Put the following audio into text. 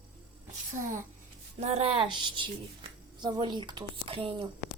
Все, нарешті заволік ту скриню.